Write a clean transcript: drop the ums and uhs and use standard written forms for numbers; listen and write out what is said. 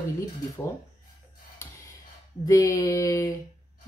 We lived before, the